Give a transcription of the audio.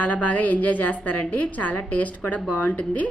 చాలా బాగా ఎంజాయ్ చేస్తారండి. చాలా టేస్ట్ కూడా బాగుంటుంది.